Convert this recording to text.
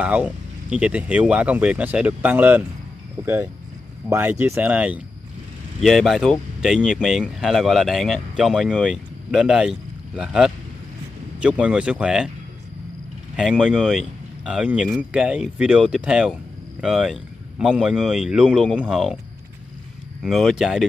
Bảo. Như vậy thì hiệu quả công việc nó sẽ được tăng lên. Ok, bài chia sẻ này về bài thuốc trị nhiệt miệng hay là gọi là đẹn cho mọi người đến đây là hết. Chúc mọi người sức khỏe. Hẹn mọi người ở những cái video tiếp theo. Rồi, mong mọi người luôn luôn ủng hộ Ngựa chạy đường.